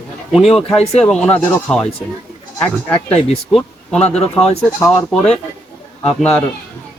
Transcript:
উনিও খাইছে এবং ওনাদেরও খাওয়াইছেন। একটাই বিস্কুট ওনাদেরও খাওয়াইছে। খাওয়ার পরে আপনার